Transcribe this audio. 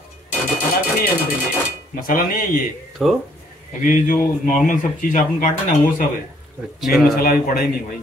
मसाला भी नहीं है अभी तक, ये मसाला नहीं है ये। तो? अभी जो नॉर्मल सब चीज अपन काटते ना वो सब है। अच्छा। मेन मसाला अभी पड़ा ही नहीं भाई।